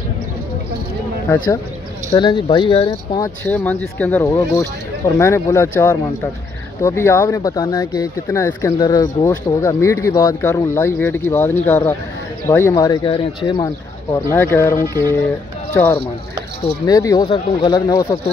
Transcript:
अच्छा चलें जी, भाई कह रहे हैं 5-6 मन इसके अंदर होगा गोश्त और मैंने बोला 4 मन तक। तो अभी आपने बताना है कि कितना इसके अंदर गोश्त होगा। मीट की बात कर रहा हूँ, लाइव वेट की बात नहीं कर रहा। भाई हमारे कह रहे हैं 6 मन और मैं कह रहा हूँ कि 4 मन। तो मैं भी हो सकता हूँ गलत, मैं हो सकता हूँ।